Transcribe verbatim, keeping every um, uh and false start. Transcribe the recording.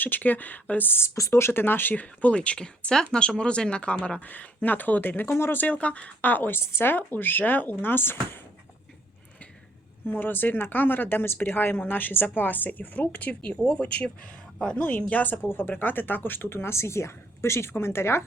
Трішечки е, спустошити наші полички. Це наша морозильна камера над холодильником морозилка, а ось це уже у нас морозильна камера, де ми зберігаємо наші запаси і фруктів, і овочів, ну і м'ясо, полуфабрикати також тут у нас є. Пишіть в коментарях.